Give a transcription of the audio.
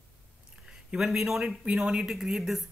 Even we no need to create this.